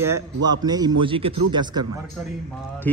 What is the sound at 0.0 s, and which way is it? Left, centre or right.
A man's voice, centre.